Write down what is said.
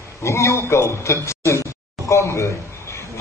những nhu cầu thực sự của con người.